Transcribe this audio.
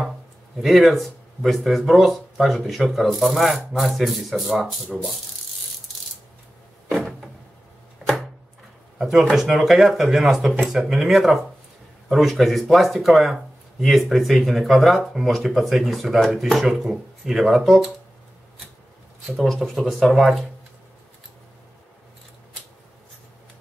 Реверс, быстрый сброс, также трещотка разборная на 72 зуба. Отверточная рукоятка, длина 150 мм, ручка здесь пластиковая, есть присоединительный квадрат, вы можете подсоединить сюда или трещотку, или вороток, для того, чтобы что-то сорвать.